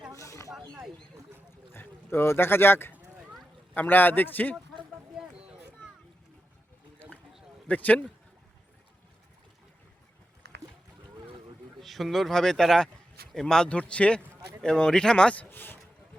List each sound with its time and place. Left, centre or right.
0.2 s snake: left
1.7 s a man's voice: left
5.2 s a sound: centre
7.7 s a man's voice: left
11.8 s speech: centre
15.4 s a sound: left